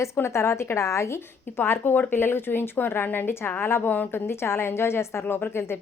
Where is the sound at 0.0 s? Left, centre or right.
Left.